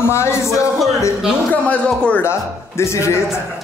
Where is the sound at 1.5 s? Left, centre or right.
Centre.